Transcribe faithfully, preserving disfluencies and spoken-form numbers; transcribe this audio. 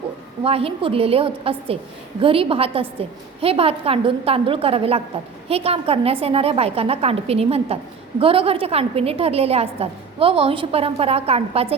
वाहीन पुरलेले होत असते. घरी भात असते. हे भात कांडून तांदूळ करावे लागतात. हे काम करण्यास येणाऱ्या बायकांना कांडपिणी म्हणतात. घरोघरच्या कांडपिणी ठरलेल्या असतात व वंशपरंपरा कांडपाचे.